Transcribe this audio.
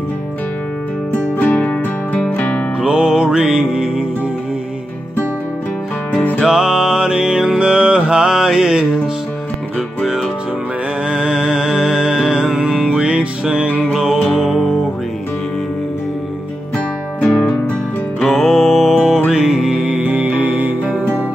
Glory to God in the highest, goodwill to men. We sing glory, glory.